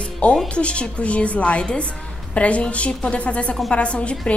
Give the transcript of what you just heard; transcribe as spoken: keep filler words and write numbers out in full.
Outros tipos de sliders pra gente poder fazer essa comparação de preço.